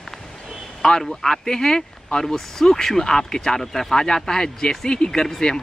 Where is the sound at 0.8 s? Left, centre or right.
Centre.